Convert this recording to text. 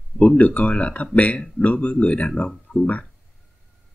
vốn được coi là thấp bé đối với người đàn ông phương Bắc.